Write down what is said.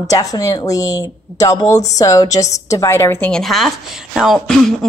Definitely doubled, so just divide everything in half. Now,